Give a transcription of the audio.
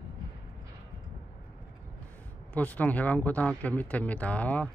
보수동 해광고등학교 밑에입니다.